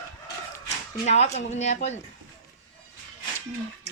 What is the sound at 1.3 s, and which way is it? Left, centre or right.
Speech, left.